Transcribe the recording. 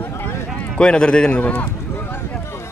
कोई ना, उधर दे देना।